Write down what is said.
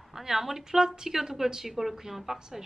아니, 아무리 플라스틱이어도 그렇지 이거를 그냥 박스에.